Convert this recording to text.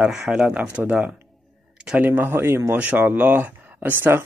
Дар ҳайрат афтода, калимаҳои «Мошоаллоҳ, астағфируллоҳ».